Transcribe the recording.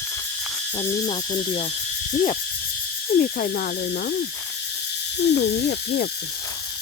วันนี้มาคนเดียว เงียบ ไม่มีใครมาเลยมั้ง ดูเงียบเงียบ。